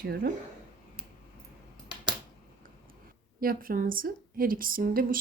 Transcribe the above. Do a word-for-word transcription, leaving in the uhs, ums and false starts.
Diyorum. Yaprağımızı her ikisini de bu